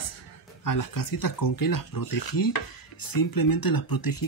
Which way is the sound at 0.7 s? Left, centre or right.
Left.